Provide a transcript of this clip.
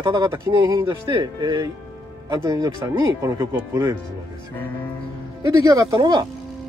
戦った記念品として、アントニオ猪木さんにこの曲をプレゼントするわけですよ。で、出来上がったのが。